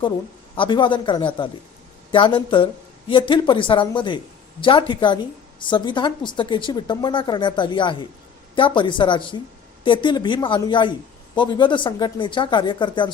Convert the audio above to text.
करून अभिवादन करण्यात आले. त्यानंतर येथील परिसरांमध्ये ज्या ठिकाणी संविधान पुस्तकेची विटंबना करण्यात आली आहे, त्या परिसराची तेथील भीम अनुयायी व विविध संघटनेच्या कार्यकर्त्यांसोबत.